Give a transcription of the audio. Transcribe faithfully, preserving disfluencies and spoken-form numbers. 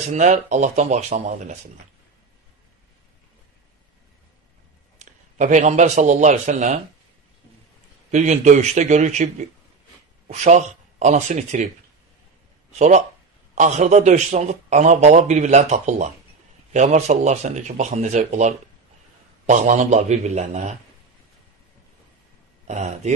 Diləsinlər, Allahdan bağışlanmağı diləsinlər. Və Peyğəmbər sallallahu aleyhi ve sellem bir gün döyüşdə görür ki, uşaq anasını itirib. Sonra axırda döyüşün sonunda ana bala bir-birlərini tapırlar. Peyğəmbər sallallahu aleyhi ve sellem deyir ki, baxın necə onlar bağlanıblar bir-birlərinə. Hə, deyir.